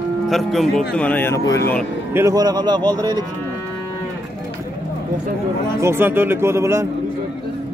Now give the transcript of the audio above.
40 kun bo'libdi, mana yana qo'yilgan. Telefon raqamlarini qoldiraylik. 94 kodi bilan.